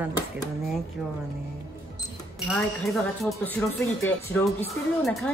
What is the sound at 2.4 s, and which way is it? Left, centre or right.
Speech, centre.